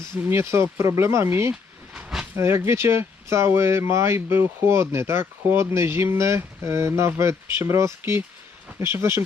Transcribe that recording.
Z nieco problemami. Jak wiecie, cały maj był chłodny, tak? Chłodny, zimny, nawet przymrozki. Jeszcze w zeszłym